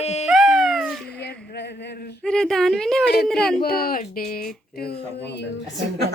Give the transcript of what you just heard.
ఒరే, దాని మీదే పడిందిరా అంతా. Birthday to you.